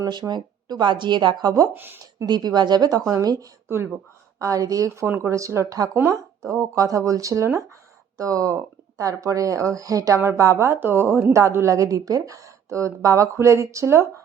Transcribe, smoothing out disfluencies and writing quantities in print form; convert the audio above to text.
সময় একটু বাজিয়ে দেখাবো, দীপই বাজাবে, তখন আমি তুলবো। আর এদিকে ফোন করেছিল ঠাকুমা, তো কথা বলছিল না। তো তারপরে এটা আমার বাবা, তো দাদু লাগে দীপের, তো বাবা খুলে দিচ্ছিলো।